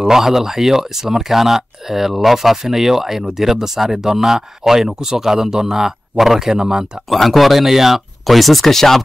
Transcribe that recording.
Loo hadal hayo islamarkaana loo faafinayo aynu diiradda saari doonnaa oo aynu kusoo qaadan doonnaa wararkeenna maanta. Waxaan ku horeynayaa qoysaska shacabka.